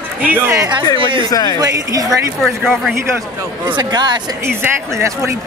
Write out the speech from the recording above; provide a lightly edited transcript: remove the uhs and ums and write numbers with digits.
He said, I said, What you say? He's ready for his girlfriend. He goes, it's a guy. I said, exactly. That's what he.